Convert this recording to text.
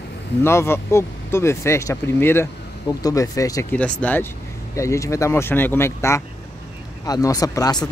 Nova Oktoberfest, a primeira Oktoberfest aqui da cidade. E a gente vai estar mostrando aí como é que tá a nossa praça.